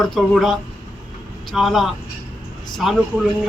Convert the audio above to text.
కూడా చాలా సానుకూలంగా.